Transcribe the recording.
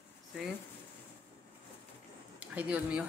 Sí. Ay, Dios mío.